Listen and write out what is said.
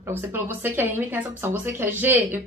Pra você que é M tem essa opção. Você que é G, eu